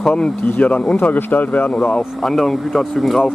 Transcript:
Kommen, die hier dann untergestellt werden oder auf anderen Güterzügen drauf.